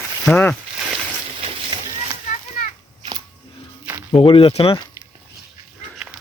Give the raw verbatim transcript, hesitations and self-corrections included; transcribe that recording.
হ্যাঁ, বকরি যাচ্ছে না।